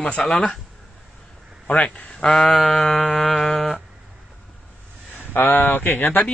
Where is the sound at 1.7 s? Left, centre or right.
Left.